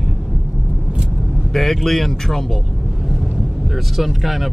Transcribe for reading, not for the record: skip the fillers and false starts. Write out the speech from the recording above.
Bagley and Trumbull. There's some kind of